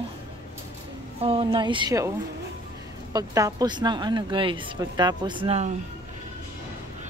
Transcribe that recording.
Oh, nice siya oh. Pagtapos ng ano guys, pagtapos ng